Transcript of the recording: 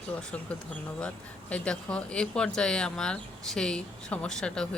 অসংখ্য ধন্যবাদ। এই দেখো, এই পর্যায়ে আমার সেই সমস্যাটা হয়ে।